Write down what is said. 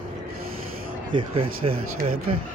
Yukarısı aşağıda.